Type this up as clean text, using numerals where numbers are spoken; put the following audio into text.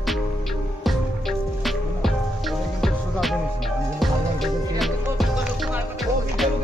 এটা কিন্তু সোজা জিনিস না, আমি কিন্তু বারবার বলতেছি।